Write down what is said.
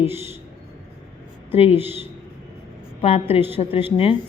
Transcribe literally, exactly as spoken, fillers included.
ત્રીસ, પાંત્રીસ, છત્રીસ ને.